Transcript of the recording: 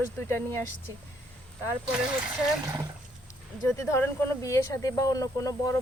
দুইটা নিয়ে আসছি। তারপরে হচ্ছে যদি ধরেন কোনো বিয়ে শাদী বা অন্য কোনো বড়।